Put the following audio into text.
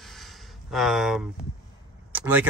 Like